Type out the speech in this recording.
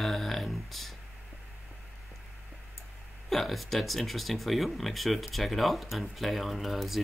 And yeah, if that's interesting for you, make sure to check it out and play on